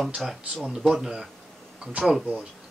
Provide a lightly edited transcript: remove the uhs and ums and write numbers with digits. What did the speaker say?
Contacts on the Bodnar controller board.